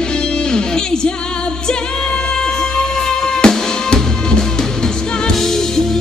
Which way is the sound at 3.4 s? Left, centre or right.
Left.